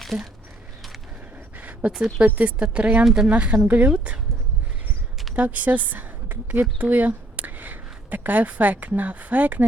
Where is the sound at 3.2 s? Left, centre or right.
Right.